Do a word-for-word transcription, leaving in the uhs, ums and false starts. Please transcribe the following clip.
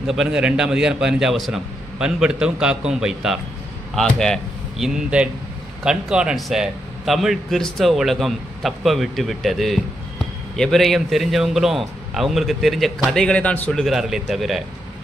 இங்கே பாருங்கள், ரெண்டாம் அதிகாரம் பதினஞ்சாம் வசனம், பண்படுத்தவும் காக்கவும் வைத்தார். ஆக இந்த கன்கார்டன்ஸை தமிழ் கிறிஸ்தவ உலகம் தப்ப விட்டு விட்டது. எபிரேயம் தெரிஞ்சவங்களும் அவங்களுக்கு தெரிஞ்ச கதைகளை தான் சொல்லுகிறார்களே தவிர.